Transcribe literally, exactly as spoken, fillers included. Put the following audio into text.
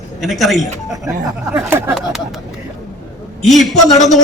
എനിക്കറിയില്ല. ഈ ഇപ്പൊ നടന്നു.